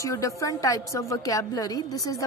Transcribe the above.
You different types of vocabulary. This is the